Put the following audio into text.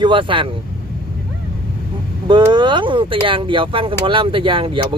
อยู่ว่าสั่น เบิ้งแต่อย่างเดียวฟังแต่หมอลำแต่อย่างเดียว